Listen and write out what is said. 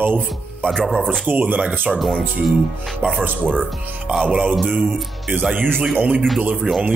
I drop her off at school and then I can start going to my first order. What I will do is I usually only do delivery only.